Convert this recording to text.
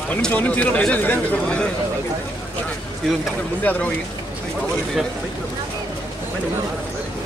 ಒಂದು ನಿಮಿಷ, ಒಂದು ನಿಮಿಷ. ಇದು ಮುಂದೆ ಆದ್ರೆ ಹೋಗಿ.